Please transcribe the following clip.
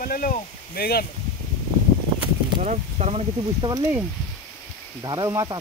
তার মানে কিছু বুঝতে পারলি? ধারেও মাছ।